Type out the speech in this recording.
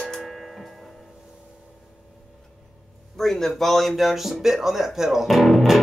Bring the volume down just a bit on that pedal.